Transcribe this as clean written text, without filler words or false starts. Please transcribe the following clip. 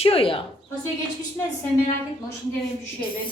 Ya. Fasulye geç pişmez, sen merak etme, o şimdi hemen pişiyor. Ben